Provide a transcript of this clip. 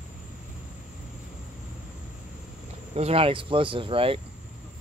Those are not explosives, right?